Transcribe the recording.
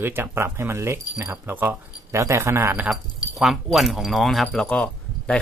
รือจะปรับให้มันเล็กนะครับเราก็แล้วแต่ขนาดนะครับ ความอ้วนของน้องนะครับ เราก็ได้